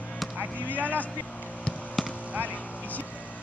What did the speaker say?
Actividad las piernas. Dale.